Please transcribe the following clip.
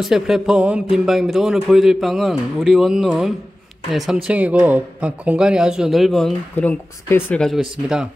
플랫폼 빈방입니다. 오늘 보여드릴 방은 우리 원룸 3층이고 공간이 아주 넓은 그런 스페이스를 가지고 있습니다.